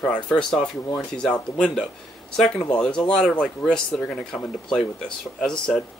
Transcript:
Product. First off, your warranty's out the window. Second of all, there's a lot of risks that are going to come into play with this. As I said,